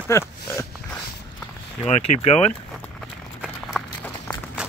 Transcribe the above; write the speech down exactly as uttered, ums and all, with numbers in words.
You want to keep going?